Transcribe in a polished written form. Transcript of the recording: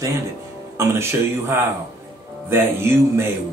It. I'm going to show you how that you may